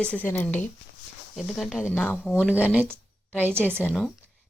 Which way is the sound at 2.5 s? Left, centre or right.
Right.